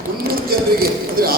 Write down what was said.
300 ಜನರಿಗೆ ಅಂದರೆ.